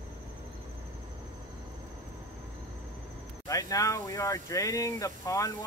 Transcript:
Right now we are draining the pond